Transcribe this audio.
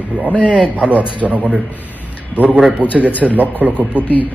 অনেক ভালো আছে, জনগণের দোরগোড়ায় পৌঁছে গেছে, লক্ষ লক্ষ প্রতি।